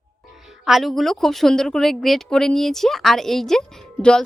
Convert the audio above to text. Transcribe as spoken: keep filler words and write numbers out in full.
আলুগুলো খুব সুন্দর করে গ্রেট করে নিয়েছি। আর এই যে জল।